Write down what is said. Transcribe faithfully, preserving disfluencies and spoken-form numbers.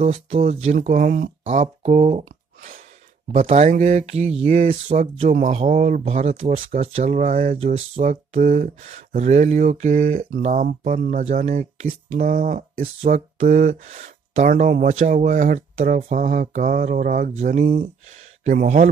दोस्तों, जिनको हम आपको बताएंगे कि ये इस वक्त जो माहौल भारतवर्ष का चल रहा है, जो इस वक्त रैलियों के नाम पर न जाने कितना इस वक्त तांडव मचा हुआ है, हर तरफ हाहाकार और आगजनी के माहौल।